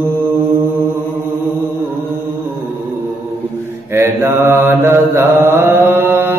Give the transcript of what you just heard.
है लाला।